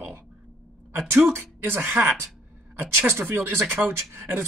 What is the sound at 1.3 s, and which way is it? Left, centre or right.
Speech, right.